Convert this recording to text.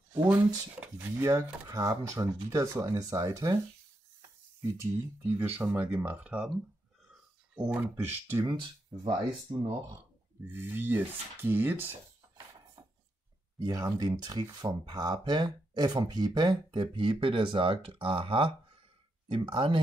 Und wir haben schon wieder so eine Seite, wie die, die wir schon mal gemacht haben. Und bestimmt weißt du noch, wie es geht. Wir haben den Trick vom Pepe. Der Pepe, der sagt, aha, im Anhänger.